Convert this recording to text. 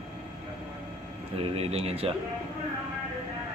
Re-reading yan siya.